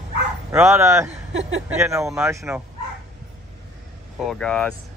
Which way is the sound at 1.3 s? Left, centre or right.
Right.